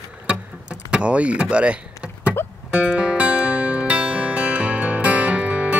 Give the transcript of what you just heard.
All you, buddy.